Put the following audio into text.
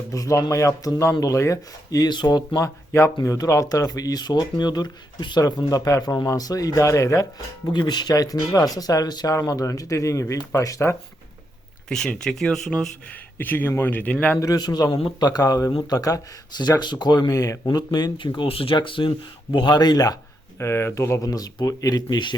Buzlanma yaptığından dolayı iyi soğutma yapmıyordur. Alt tarafı iyi soğutmuyordur. Üst tarafında performansı idare eder. Bu gibi şikayetiniz varsa servis çağırmadan önce dediğim gibi ilk başta fişini çekiyorsunuz. 2 gün boyunca dinlendiriyorsunuz ama mutlaka ve mutlaka sıcak su koymayı unutmayın. Çünkü o sıcak suyun buharıyla dolabınız bu eritme işlemi